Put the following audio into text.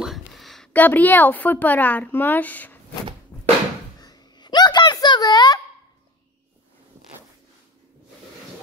Gabriel foi parar, mas não quero saber!